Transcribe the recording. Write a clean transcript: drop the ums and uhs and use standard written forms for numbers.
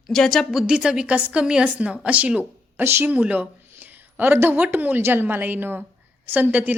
ज्याच्या बुद्धीचा विकास कमी असणं, अशी मुलं, अर्धवट मूल जन्माला येणं, संततीला.